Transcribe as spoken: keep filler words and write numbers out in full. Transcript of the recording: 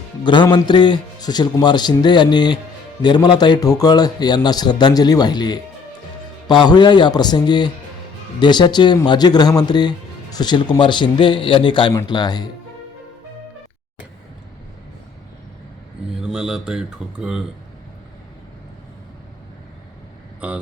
गृहमंत्री सुशीलकुमार शिंदे यांनी निर्मलाताई ठोकळ यांना श्रद्धांजली वाहिली. पाहूया या प्रसंगी देशाचे माजी गृहमंत्री सुशीलकुमार शिंदे यांनी काय म्हटलं आहे. निर्मलाताई ठोकळ. आज.